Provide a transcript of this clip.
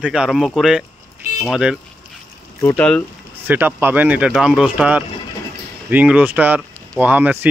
থেকে আরম্ভ করে আমাদের total set up পাবেন। এটা drum roaster, ring roaster, poha machine.